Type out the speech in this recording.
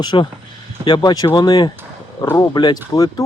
Що я бачу, вони роблять плиту.